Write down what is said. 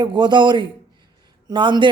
Godavari, Nanded.